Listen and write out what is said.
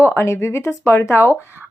અને વિવિધ સ્પર્ધાઓ.